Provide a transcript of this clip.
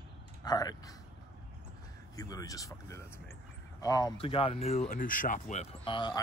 All right. He literally just fucking did that to me. We got a new shop whip. I